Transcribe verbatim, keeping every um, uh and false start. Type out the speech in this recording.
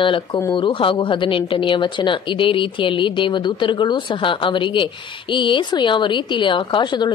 ನಾಲ್ಕು ಮೂರು ಹಾಗೂ ಹದಿನೆಂಟನೆಯ ವಚನ. ಇದೇ ರೀತಿಯಲ್ಲಿ ದೇವದೂತರುಗಳೂ ಸಹ ಅವರಿಗೆ ಈ ಯೇಸು ಯಾವ ರೀತಿಯಲ್ಲಿ ಆಕಾಶದೊಳಗೆ.